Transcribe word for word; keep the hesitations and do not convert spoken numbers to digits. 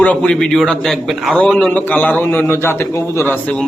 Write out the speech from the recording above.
পুরোপুরি ভিডিওটা দেখবেন। আরো অন্য অন্য কালার, অন্য অন্য জাতের কবুতর আছে।